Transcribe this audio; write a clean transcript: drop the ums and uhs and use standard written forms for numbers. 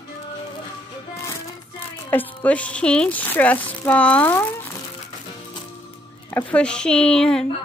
A Spusheen stress ball. A Pusheen